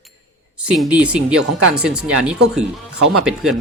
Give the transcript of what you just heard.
สิ่งดีสิ่งเดียวของการเซ็นสัญญานี้ก็คือเขามาเป็นเพื่อน